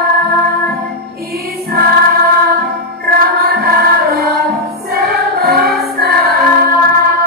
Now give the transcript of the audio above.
Islam, rahmat alam semesta.